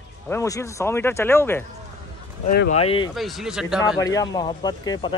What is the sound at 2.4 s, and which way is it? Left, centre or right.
Speech, left.